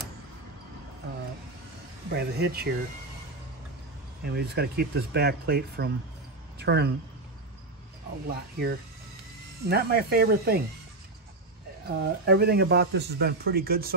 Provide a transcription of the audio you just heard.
by the hitch here. And we just got to keep this back plate from turning a lot here. Not my favorite thing. Everything about this has been pretty good so